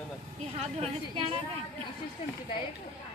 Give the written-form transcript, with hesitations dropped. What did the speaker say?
ये हाथ धोने से क्या है? सिस्टम से।